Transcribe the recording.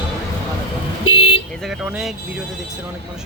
এই জায়গাটা অনেক ভিডিওতে দেখছেন, অনেক মানুষ।